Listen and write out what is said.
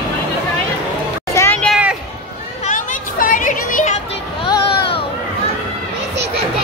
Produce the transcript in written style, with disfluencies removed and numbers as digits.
Sander, how much farther do we have to go? This is the